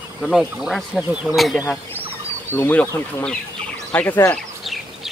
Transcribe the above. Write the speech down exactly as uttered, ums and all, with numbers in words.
Nong pura ses thangmani deha lumui rok phan thangmano. Hai khe.